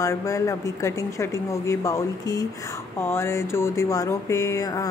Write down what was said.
Marble अभी cutting shutting होगी bowl की, और जो दीवारों पे।